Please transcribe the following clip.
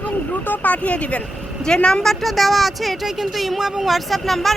এবং দ্রুত পাঠিয়ে দিবেন। যে নাম্বারটা দেওয়া আছে এটাই কিন্তু ইমো এবং হোয়াটসঅ্যাপ নাম্বার।